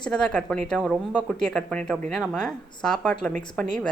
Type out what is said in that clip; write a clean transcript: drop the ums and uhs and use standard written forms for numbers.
சின்னதாக கட் பண்ணிட்டோம், ரொம்ப குட்டியாக கட் பண்ணிட்டோம் அப்படின்னா நம்ம சாப்பாட்டில் மிக்ஸ் பண்ணி.